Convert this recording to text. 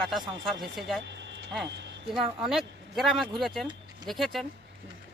কাঁচা সংসার ভেসে যায়। হ্যাঁ, তিনি অনেক গ্রামে ঘুরেছেন, দেখেছেন।